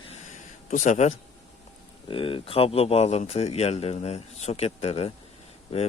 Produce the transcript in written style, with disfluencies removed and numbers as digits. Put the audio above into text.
Bu sefer kablo bağlantı yerlerine, soketlere ve